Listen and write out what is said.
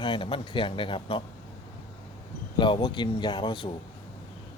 ถ่ายน้ำมันเครื่องเด้อครับเนาะ เหล้าบ่กินยาบ่สูบ